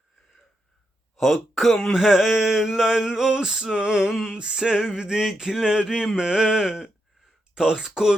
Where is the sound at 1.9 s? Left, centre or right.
Centre.